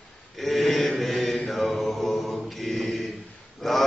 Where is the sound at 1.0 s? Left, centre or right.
Centre.